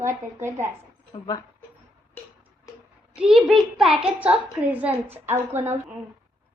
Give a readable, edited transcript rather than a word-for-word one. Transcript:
తెలుగు రాశాను. అబ్బా. Three big packets of crescents అవి కొన.